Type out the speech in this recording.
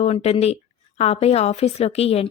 ఉంటుంది. ఆపై ఆఫీస్లోకి.